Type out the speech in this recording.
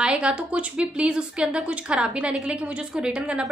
आएगा तो कुछ भी प्लीज़ उसके अंदर कुछ खराबी ना निकले कि मुझे उसको रिटर्न करना पड़े।